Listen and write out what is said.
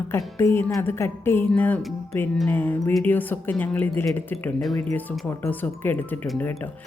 Cut ചെയ്യുന്ന പിന്നെ വീഡിയോസൊക്കെ ഞങ്ങൾ ഇതിലെടുത്തിട്ടുണ്ട്. വീഡിയോസും ഫോട്ടോസും ഒക്കെ എടുത്തിട്ടുണ്ട് കേട്ടോ.